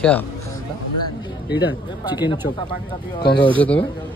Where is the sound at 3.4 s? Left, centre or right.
Centre.